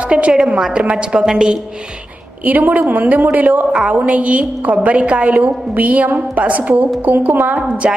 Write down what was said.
Subscribe చేయడం మాత్రం మర్చిపోకండి. ఇరుముడు ముందుముడిలో ఆవు నెయ్యి, కొబ్బరికాయలు, బియ్యం, పసుపు, కుంకుమ,